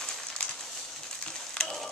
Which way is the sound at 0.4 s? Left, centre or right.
Left.